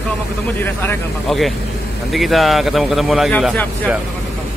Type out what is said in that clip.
Kalau mau ketemu di rest area gampang. Oke, nanti kita ketemu-ketemu lagi lah. Siap.